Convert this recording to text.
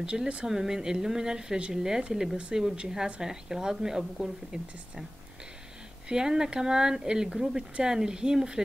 Fragilis هم من ال luminal flagellate اللي بيصيبوا الجهاز، خلينا نحكي الهضمي، أو بيكونوا في ال intestine. في عنا كمان ال group الثاني ال.